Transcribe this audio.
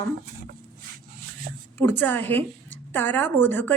पुढचं आहे ताराबोधक.